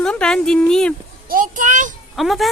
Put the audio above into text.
Ben dinleyeyim. Yeter. Ama ben